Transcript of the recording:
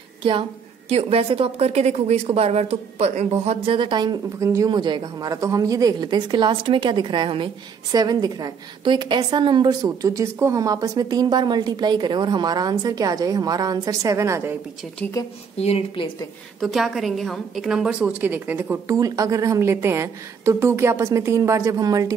क्या कि वैसे तो आप करके देखोगे इसको बार बार तो बहुत ज्यादा टाइम कंज्यूम हो जाएगा हमारा, तो हम ये देख लेते हैं इसके लास्ट में क्या दिख रहा है हमें, 7 दिख रहा है। तो एक ऐसा नंबर सोचो जिसको हम आपस में 3 बार मल्टीप्लाई करें और हमारा आंसर क्या आ जाए, हमारा आंसर 7 आ जाए पीछे, ठीक है, यूनिट प्लेस पे। तो क्या करेंगे हम, एक नंबर सोच के देखते हैं। देखो 2 अगर हम लेते हैं तो 2 के आपस में 3 बार जब हम मल्टीप्लाई